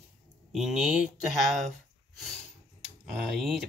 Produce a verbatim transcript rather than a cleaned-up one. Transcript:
You need to have, uh, you need to